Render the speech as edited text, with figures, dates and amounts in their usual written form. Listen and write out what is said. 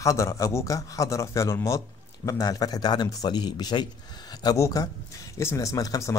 حضر أبوك، حضر فعل ماض مبني على الفتح لعدم اتصاله بشيء. أبوك اسم الأسماء الخمسة.